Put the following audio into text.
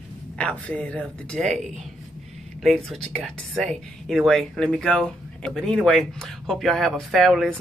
Outfit of the day. Ladies, what you got to say? Anyway, let me go. But anyway, hope y'all have a fabulous